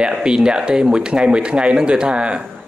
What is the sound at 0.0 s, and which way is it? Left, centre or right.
Speech, centre.